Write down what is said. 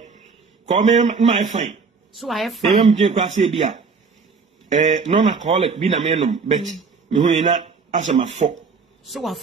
Kɔ me ma yɛ fine. So ayɛ fine. Me gye kora sɛ bi a non alcoholic bi na me nom, but me hu yi na asɛ ma fɔ. So.